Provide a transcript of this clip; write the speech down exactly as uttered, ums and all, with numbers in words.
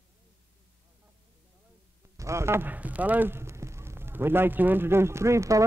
Uh, fellas, we'd like to introduce three fellas.